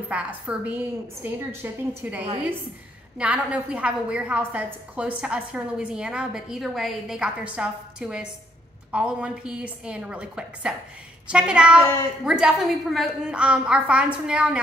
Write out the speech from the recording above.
Fast for being standard shipping 2 days. Right. Now, I don't know if we have a warehouse that's close to us here in Louisiana, but either way, they got their stuff to us all in one piece and really quick. So check it out. We're definitely promoting our finds from now.